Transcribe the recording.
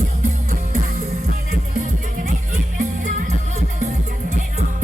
นี่นะจะเลิกกันได้ที่เป็นที่ลาเราเพิ่นเลิกกันได้นอ